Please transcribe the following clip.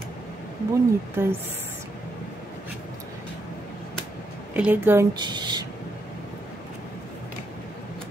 Bonitas. Elegantes.